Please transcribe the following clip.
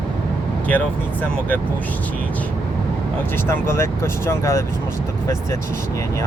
Kierownicę mogę puścić. No, gdzieś tam go lekko ściąga, ale być może to kwestia ciśnienia.